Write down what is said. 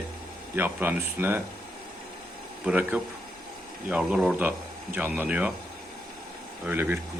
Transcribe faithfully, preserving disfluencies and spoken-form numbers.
Yaprağın üstüne bırakıp yavrular orada canlanıyor. Öyle bir